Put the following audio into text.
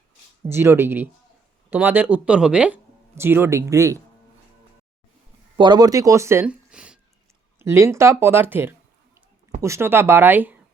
0 degree. তোমাদের উত্তর হবে 0 ডিগ্রি। পরবর্তী কোশ্চেন, লীনতাপ পদার্থের উষ্ণতা বাড়ায়।